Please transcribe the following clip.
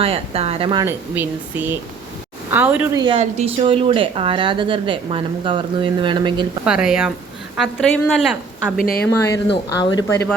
താരമാണ് വിൻസി. ആ ഒരു റിയാലിറ്റി ഷോയിലൂടെ ആരാധകരുടെ മനം കവർന്നു എന്ന് വേണമെങ്കിൽ പറയാം. അത്രയും നല്ല അഭിനയമായിരുന്നു ആ ഒരു പരിപാടി.